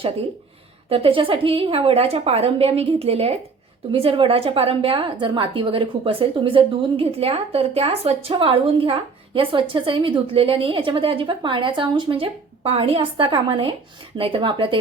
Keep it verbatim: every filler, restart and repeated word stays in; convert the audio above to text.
लक्षात येईल. तर त्याच्यासाठी ह्या वडाच्या पारंब्या मी घेतलेल्या आहेत. तुम्ही जर वडाच्या पारंब्या जर माती वगैरे खूप असेल, तुम्ही जर धुवून घेतल्या तर त्या स्वच्छ वाळवून घ्या. या स्वच्छच मी धुतलेल्या नाही, याच्यामध्ये अजिबात पाण्याचा अंश म्हणजे पाणी असता कामा नये, नाहीतर मग आपल्या.